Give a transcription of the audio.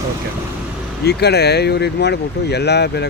ಈ ಕಡೆ ಇವ್ರು ಇದು ಮಾಡಿಬಿಟ್ಟು ಎಲ್ಲ ಬೆಲೆ.